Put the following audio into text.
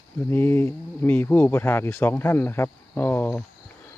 วันนี้มีผู้อุปถากอยู่สองท่านนะครับก็